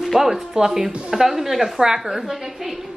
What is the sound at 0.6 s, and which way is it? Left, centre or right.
Speech, centre.